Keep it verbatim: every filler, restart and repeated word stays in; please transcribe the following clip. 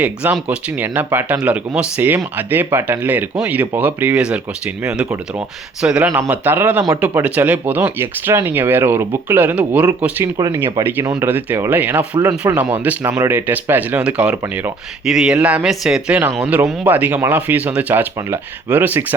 Exam question என்ன பேட்டர்னில் இருக்குமோ சேம் அதே பேட்டர்னில் இருக்கும். இது போக ப்ரீவியஸ் இயர் கொஸ்டினுமே வந்து கொடுத்துருவோம். ஸோ இதெல்லாம் நம்ம தர்றதை மட்டும் படித்தாலே போதும். எக்ஸ்ட்ரா நீங்கள் வேறு ஒரு புக்கில் இருந்து ஒரு கொஸ்டின் கூட நீங்கள் படிக்கணுன்றது தேவையில்லை. ஏன்னா full and full நம்ம வந்து நம்மளுடைய டெஸ்ட் பேட்ச்லேயே வந்து கவர் பண்ணிடுறோம். இது எல்லாமே சேர்த்து நாங்கள் வந்து ரொம்ப அதிகமாகலாம் ஃபீஸ் வந்து சார்ஜ் பண்ணல. வெறும் சிக்ஸ்.